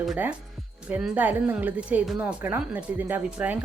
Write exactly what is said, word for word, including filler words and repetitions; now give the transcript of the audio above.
ഇവിടെ. അപ്പോൾ എന്തായാലും നിങ്ങളിത് ചെയ്ത് നോക്കണം. എന്നിട്ട് ഇതിന്റെ അഭിപ്രായം.